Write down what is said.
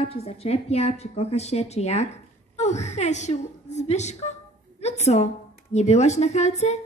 Czy zaczepia, czy kocha się, czy jak? Och, Hesiu, Zbyszko? No co, nie byłaś na halce?